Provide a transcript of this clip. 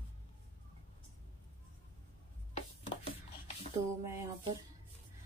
तो मैं यहाँ पर।